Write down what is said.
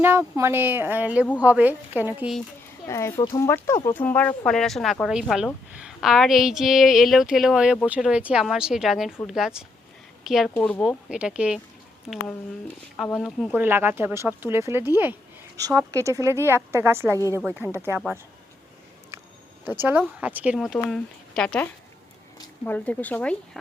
না মানে লেবু হবে, কেন কি প্রথমবার তো, প্রথমবার ফলের আশা না করাই ভালো। আর এই যে এলো থেলো হয়ে বসে রয়েছে আমার সেই ড্রাগন ফ্রুট গাছ, কি আর করব, এটাকে আবার নতুন করে লাগাতে হবে। সব তুলে ফেলে দিয়ে, সব কেটে ফেলে দিয়ে একটা গাছ লাগিয়ে দেবো এখানটাতে আবার। তো চলো আজকের মতন টাটা, ভালো থেকো সবাই।